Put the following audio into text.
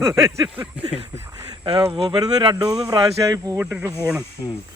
മൂപ്പരുത് 2-3 പ്രാവശ്യമായി പൂവിട്ടിട്ട് പോണ്.